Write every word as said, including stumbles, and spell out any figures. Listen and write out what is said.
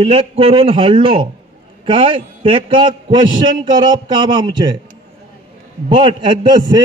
Elect करून हाडलो काय तेका क्वेश्चन करप काम आमचें, but at the same.